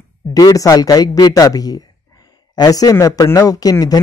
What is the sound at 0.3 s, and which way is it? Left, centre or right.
Speech, left.